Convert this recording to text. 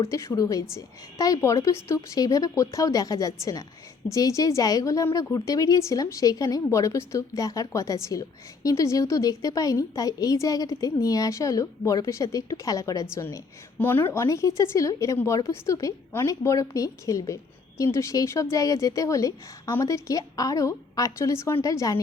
পড়তে শুরু হয়েছে, তাই বরফের স্তূপ সেইভাবে কোথাও দেখা যাচ্ছে না। যেই যেই জায়গাগুলো আমরা ঘুরতে বেরিয়েছিলাম সেইখানে বরফের স্তূপ দেখার কথা ছিল, কিন্তু যেহেতু দেখতে পাইনি তাই এই জায়গাটিতে নিয়ে আসা হলো বরফের সাথে একটু খেলা করার জন্যে। মনোর অনেক ইচ্ছা ছিল এরকম বরফের স্তূপে অনেক বরফ নিয়ে খেলবে, কিন্তু সেই সব জায়গায় যেতে হলে আমাদেরকে আরও 48 ঘন্টা জার্নি।